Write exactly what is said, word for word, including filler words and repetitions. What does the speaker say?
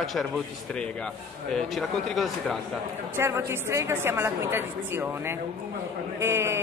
Cervo ti strega, eh, ci racconti di cosa si tratta? Cervo ti strega, siamo alla quinta edizione. E